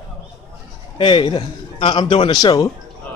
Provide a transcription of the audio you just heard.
Hey, I'm doing a show.